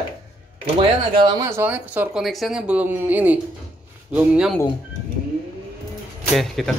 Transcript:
Lumayan agak lama soalnya shore connection-nya belum nyambung. Oke, kita.